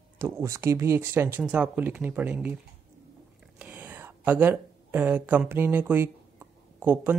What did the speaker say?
तो उसकी भी एक्सटेंशंस आपको लिखनी पड़ेंगी। अगर कंपनी ने कोई कूपन।